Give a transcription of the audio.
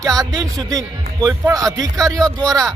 કે આ દિન સુધી કોઈ પણ અધિકારીઓ દ્વારા.